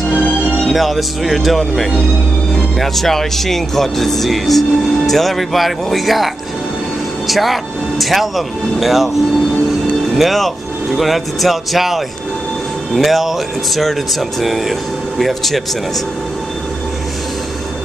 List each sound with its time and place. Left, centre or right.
0.7 s speech: centre
10.1 s speech: centre
14.4 s speech: centre